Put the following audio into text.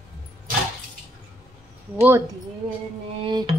ಓ ದೇವರೇ.